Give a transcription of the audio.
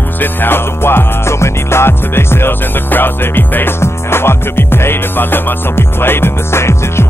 Who's and how and why. So many lie to themselves and the crowds they be facing. And how I could be paid if I let myself be played in the same situation.